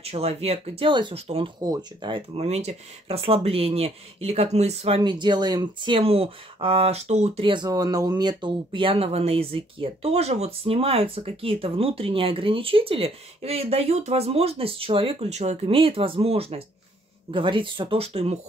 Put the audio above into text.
Человек делает все, что он хочет, да, это в моменте расслабления. Или как мы с вами делаем тему, что у трезвого на уме, то у пьяного на языке. Тоже вот снимаются какие-то внутренние ограничители и дают возможность человеку, или человек имеет возможность говорить все то, что ему